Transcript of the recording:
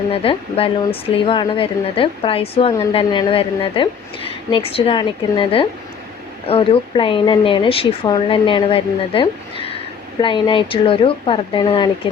വരുന്നത് ബലൂൺ സ്ലീവാണ് വരുന്നത്. പ്രൈസും അങ്ങനെ തന്നെയാണ് വരുന്നത്. നെക്സ്റ്റ് കാണിക്കുന്നത് ഒരു പ്ലെയിൻ തന്നെയാണ്, ഷിഫോണിൽ തന്നെയാണ് വരുന്നത്. പ്ലെയിൻ ആയിട്ടുള്ളൊരു പർദ്ദയാണ് കാണിക്കുന്നത്.